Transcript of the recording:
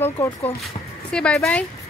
Court को। से bye bye.